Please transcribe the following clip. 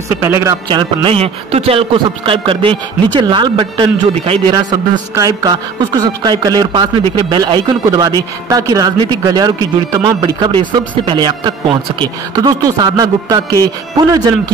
इससे पहले अगर आप चैनल पर नए हैं तो चैनल को सब्सक्राइब कर दें, नीचे लाल बटन जो दिखाई दे रहा है सब्सक्राइब का, उसको सब्सक्राइब कर लें और पास में दिख रहे बेल आइकन को दबा दें ताकि राजनीतिक गलियारों की जुड़ी तमाम बड़ी खबरें सबसे पहले आप तक पहुंच सके। तो दोस्तों, साधना गुप्ता के पुनर्जन्म की